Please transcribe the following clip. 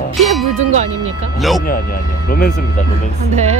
피에 물든 거 아닙니까? 아니요, 아니요, 아니요. 로맨스입니다, 로맨스. 네.